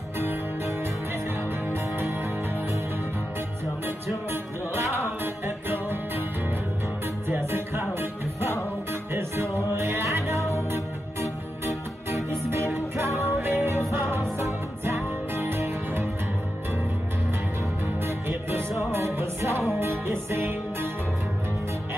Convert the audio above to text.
Someone told me long ago, there's a calm before the storm. I know it's been coming for some time. It was over, so it seems.